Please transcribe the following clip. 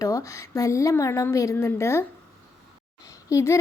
നല്ല മണം വരുന്നുണ്ട്. ഇത്.